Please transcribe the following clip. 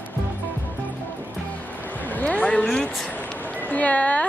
Yeah. My loot. Yeah.